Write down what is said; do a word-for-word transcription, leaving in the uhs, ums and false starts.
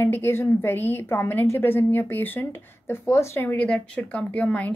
Indication very prominently present in your patient, the first remedy that should come to your mind.